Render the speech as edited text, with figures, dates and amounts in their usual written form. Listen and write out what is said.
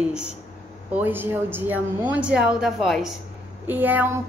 Hoje é o Dia Mundial da Voz e é um